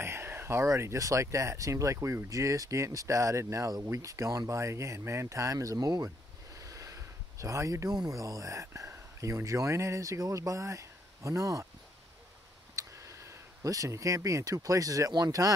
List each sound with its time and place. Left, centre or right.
0.0 s speech: right
12.7 s speech: right